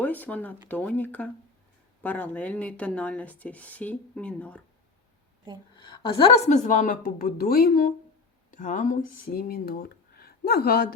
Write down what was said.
Ось вона, тоніка паралельної тональності сі мінор. А зараз ми з вами побудуємо гаму сі мінор. Нагадую,